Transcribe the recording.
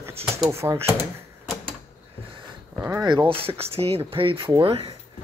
It's still functioning. All right, all 16 are paid for.